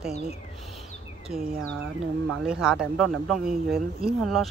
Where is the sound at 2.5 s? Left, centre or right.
Centre.